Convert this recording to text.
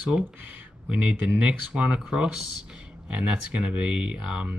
We need the next one across, and that's going to be